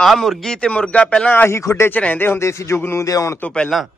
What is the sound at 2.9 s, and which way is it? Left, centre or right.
Speech, left.